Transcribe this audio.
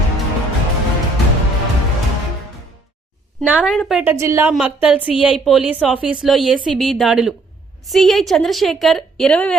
నారాయణపేట జిల్లా Makthal CI police ఆఫీసులో ACB దాడులు. సిఐ చంద్రశేఖర్ 20,000.